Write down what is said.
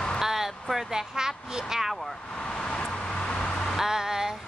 For the happy hour.